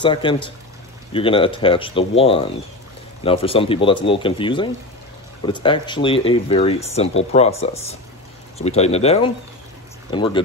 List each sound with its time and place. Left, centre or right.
0.0 s speech: centre